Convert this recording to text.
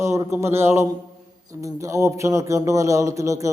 അവർക്ക് മലയാളം ഓപ്ഷനൊക്കെയുണ്ട്. മലയാളത്തിലൊക്കെ.